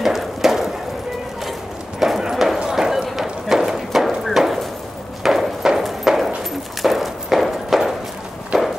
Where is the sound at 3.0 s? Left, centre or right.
Centre.